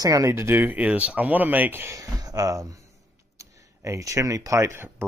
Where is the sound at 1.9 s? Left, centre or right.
Right.